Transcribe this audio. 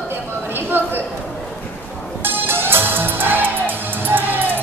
デボリフォーク。